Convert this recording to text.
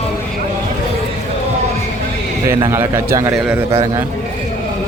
இது என்னங்களை கச்சாங்கடைகள் வருது பாருங்க.